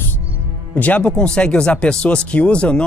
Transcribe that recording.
O diabo consegue usar pessoas que usam o nome